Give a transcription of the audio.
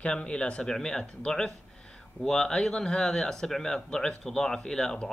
كم؟ إلى 700 ضعف، وأيضا هذا 700 ضعف تضاعف إلى أضعاف.